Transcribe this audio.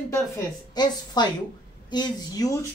Interface S5 is used.